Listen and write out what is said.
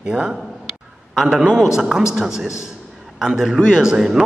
Yeah? Under normal circumstances, and the Luhyas I know.